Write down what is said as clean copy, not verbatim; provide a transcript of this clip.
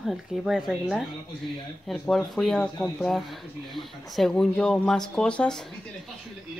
El que iba a arreglar, el cual fui a comprar, según yo, más cosas.